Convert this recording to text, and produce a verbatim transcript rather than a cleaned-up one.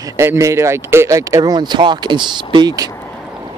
It made it like it like everyone talk and speak.